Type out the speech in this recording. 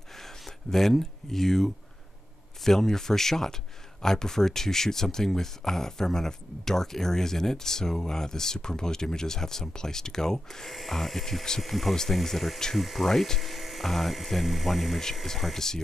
Then you film your first shot. I prefer to shoot something with a fair amount of dark areas in it, so the superimposed images have some place to go. If you superimpose things that are too bright, then one image is hard to see.